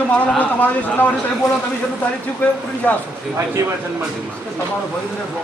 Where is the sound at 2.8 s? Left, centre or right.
Centre.